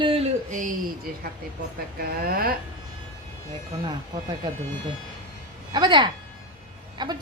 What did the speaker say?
এই যে হাতে পতাকা, দেখো না পতাকা দুলবে। আবার যা, আবার।